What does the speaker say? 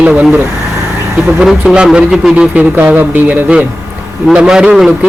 வந்துடும். இப்போ புரிஞ்சுங்களா மெர்ஜ் பிடிஎஃப் எதுக்காக அப்படிங்கிறது? இந்த மாதிரி உங்களுக்கு.